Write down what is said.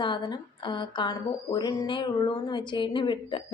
സാധനം കാണുമ്പോൾ ഒരെണ്ണേ ഉള്ളൂ എന്ന് വെച്ച് കഴിഞ്ഞാൽ.